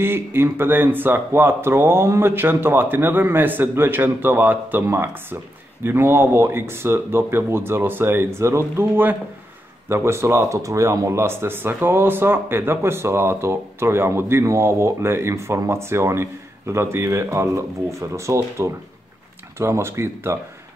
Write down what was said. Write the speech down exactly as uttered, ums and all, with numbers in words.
Impedenza quattro ohm, cento watt in R M S, duecento watt max. Di nuovo X W zero sei zero due. Da questo lato troviamo la stessa cosa e da questo lato troviamo di nuovo le informazioni relative al woofer. Sotto troviamo scritta